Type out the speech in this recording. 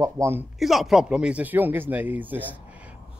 Got one. He's not a problem. He's just young, isn't he? He's just.